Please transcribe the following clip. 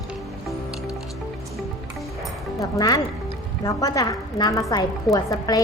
จากนั้นเราก็จะนำมาใส่ขวดสเปร